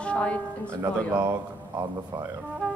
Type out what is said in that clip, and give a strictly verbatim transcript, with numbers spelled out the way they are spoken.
Scheit ins Another Feuer. Log on the fire.